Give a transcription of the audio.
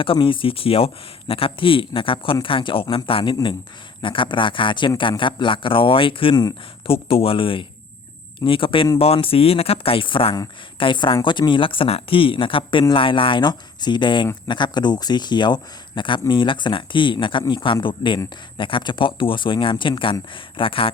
แล้วก็มีสีเขียวนะครับที่นะครับค่อนข้างจะออกน้ำตาลนิดหนึ่งนะครับราคาเช่นกันครับหลักร้อยขึ้นทุกตัวเลย นี่ก็เป็นบอนสีนะครับไก่ฝรั่ง ไก่ฝรั่งก็จะมีลักษณะที่นะครับเป็นลายลายเนาะสีแดงนะครับกระดูกสีเขียวนะครับมีลักษณะที่นะครับมีความโดดเด่นนะครับเฉพาะตัวสวยงามเช่นกัน ราคา